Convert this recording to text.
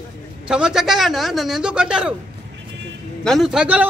చమచక్కగా నన్ను ఎందుకు కొట్టారు? నన్ను సగ్గల.